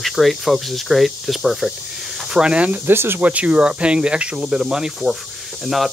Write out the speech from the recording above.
Works great, focus is great, just perfect. Front end, this is what you are paying the extra little bit of money for and not